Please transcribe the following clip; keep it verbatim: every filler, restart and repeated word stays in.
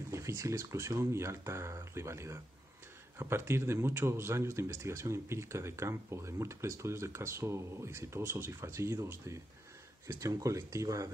Difícil exclusión y alta rivalidad. A partir de muchos años de investigación empírica de campo, de múltiples estudios de caso exitosos y fallidos, de gestión colectiva.